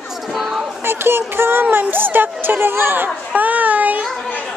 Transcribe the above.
I can't come. I'm stuck to the hat. Bye.